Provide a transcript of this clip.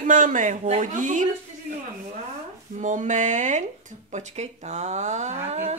Máme hodin. 4:00. Moment, počkej, tak.